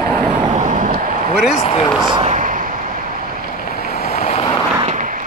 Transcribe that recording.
What is this?